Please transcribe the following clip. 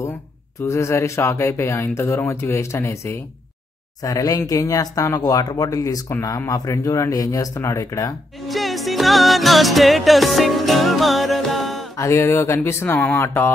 చూసేసరికి షాక్ అయిపోయా, ఇంత దూరం వచ్చి వేస్ట్ అనేసి. సరేలే ఇంకేం చేస్తాను, ఒక వాటర్ బాటిల్ తీసుకున్నా. మా ఫ్రెండ్ చూడండి ఏం చేస్తున్నాడు ఇక్కడ. అది అదిగో కనిపిస్తుందా మామ,